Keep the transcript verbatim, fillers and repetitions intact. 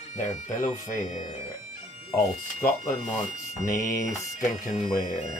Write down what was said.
Their bill o' fare. Auld Scotland wants nae skinking ware.